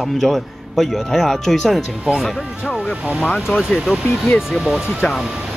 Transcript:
咗嘅。不如睇下最新嘅情況嚟。 11月7號嘅傍晚，再次嚟到 BTS 嘅磨切站。